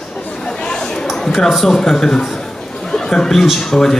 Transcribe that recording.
И Кравцов как этот, как блинчик по воде.